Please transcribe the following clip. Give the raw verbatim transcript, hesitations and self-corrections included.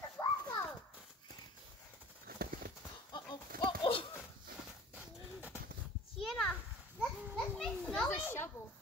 Uh oh. Uh oh. Sienna, let's, let's make snow. There's a shovel.